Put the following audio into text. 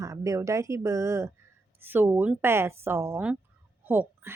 หาเบลได้ที่เบอร์ 0826